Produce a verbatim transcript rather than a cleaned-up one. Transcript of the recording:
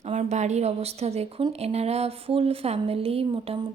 আমার বাড়ির অবস্থা দেখুন, এনারা ফুল ফ্যামিলি মোটামুটি।